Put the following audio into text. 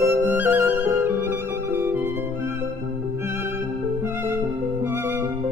(no speech)